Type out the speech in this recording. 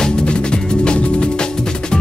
(no speech)